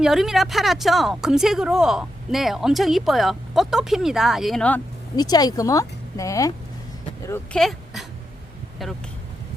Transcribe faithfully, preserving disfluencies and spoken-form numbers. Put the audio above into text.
여름이라 파랗죠? 금색으로 네, 엄청 이뻐요. 꽃도 핍니다. 얘는 니치아이 금은 네, 이렇게 이렇게.